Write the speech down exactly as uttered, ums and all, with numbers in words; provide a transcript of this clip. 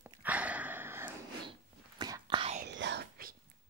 Ah, I love you.